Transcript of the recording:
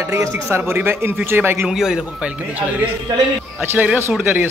Battery है 6R बोरी में, इन फ्यूचर ये बाइक लूंगी। और ये देखो प्रोफाइल के पीछे लग रही है, अच्छी लग रही है ना, सूट कर रही है।